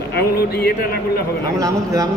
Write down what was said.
আঙুল ইয়েটা না করলে হবে না। আঙুল আঙুল।